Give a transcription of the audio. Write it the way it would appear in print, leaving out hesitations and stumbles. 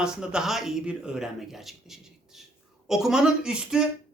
Daha iyi bir öğrenme gerçekleşecektir. Okumanın üstü.